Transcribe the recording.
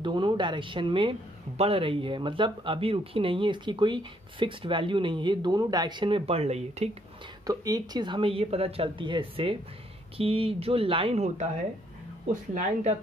दोनों डायरेक्शन में बढ़ रही है, मतलब अभी रुकी नहीं है, इसकी कोई फिक्स्ड वैल्यू नहीं है, ये दोनों डायरेक्शन में बढ़ रही है, ठीक। तो एक चीज़ हमें ये पता चलती है इससे कि जो लाइन होता है उस लाइन का